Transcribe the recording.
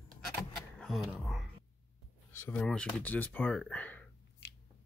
Hold on. So then once you get to this part,